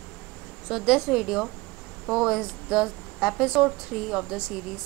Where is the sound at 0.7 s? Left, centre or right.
Centre.